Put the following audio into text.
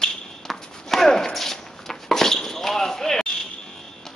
Ja, jag ser.